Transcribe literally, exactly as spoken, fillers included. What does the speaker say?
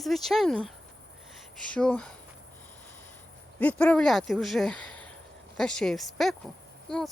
Звичайно, що відправляти вже, та ще й в спеку, ну.